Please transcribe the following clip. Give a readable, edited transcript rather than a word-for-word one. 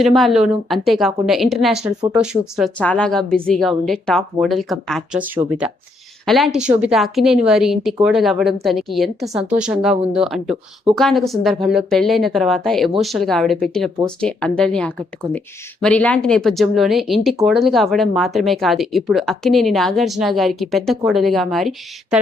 సినిమాల్లోనూ అంతేకాకుండా ఇంటర్నేషనల్ ఫోటోషూట్స్లో చాలాగా బిజీగా ఉండే top model cum actress Sobhita. అలాంటి శోభిత అక్కినేని వారి ఇంటి కోడలు అవ్వడం తనకి ఎంత సంతోషంగా ఉందో అంటూ ఒకానొక సందర్భంలో పెళ్ళైన తర్వాత ఎమోషనల్గా ఆవిడ పెట్టిన పోస్టే అందరినీ ఆకట్టుకుంది. మరి ఇలాంటి నేపథ్యంలోనే ఇంటి కోడలుగా అవ్వడం మాత్రమే కాదు, ఇప్పుడు అక్కినేని నాగార్జున గారికి పెద్ద కోడలుగా మారి తన